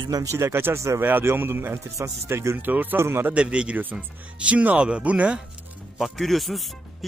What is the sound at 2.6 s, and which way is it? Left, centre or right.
Speech, right.